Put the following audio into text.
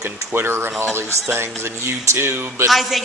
and Twitter and all these things and YouTube. And I think